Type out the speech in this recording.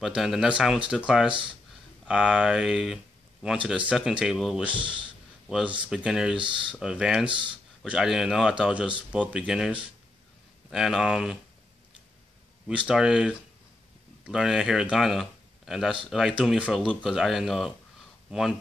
But then the next time I went to the class, I went to the second table, which was beginners advanced, which I didn't know. I thought it was just both beginners. And we started learning hiragana, and that's like threw me for a loop because I didn't know one.